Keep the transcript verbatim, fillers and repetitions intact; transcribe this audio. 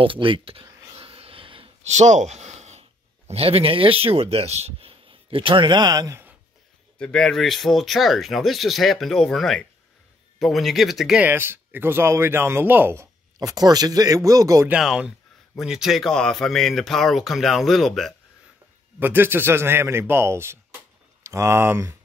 Both leaked. So, I'm having an issue with this. You turn it on, the battery is full charge. Now, this just happened overnight. But when you give it the gas, it goes all the way down the low. Of course, it, it will go down when you take off. I mean, the power will come down a little bit. But this just doesn't have any balls. Um,